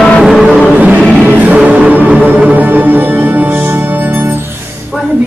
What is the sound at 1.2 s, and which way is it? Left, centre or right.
Music, right.